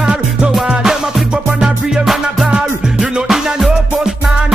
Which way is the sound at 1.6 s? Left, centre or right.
Centre.